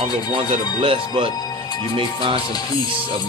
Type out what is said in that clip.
The ones that are blessed, but you may find some peace of